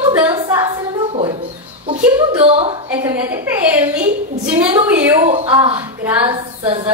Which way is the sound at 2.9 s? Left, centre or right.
Centre.